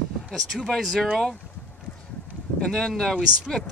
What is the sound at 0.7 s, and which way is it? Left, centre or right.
Speech, centre.